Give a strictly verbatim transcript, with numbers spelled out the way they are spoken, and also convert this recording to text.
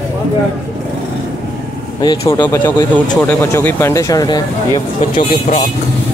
ये छोटे बच्चों की सूट, छोटे बच्चों की पैंटें शर्ट हैं, ये बच्चों के फ्रॉक।